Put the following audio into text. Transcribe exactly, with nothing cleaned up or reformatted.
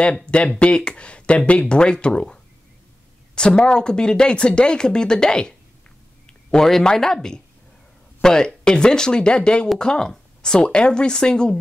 That, that big, that big breakthrough. Tomorrow could be the day. Today could be the day. Or it might not be. But eventually that day will come. So every single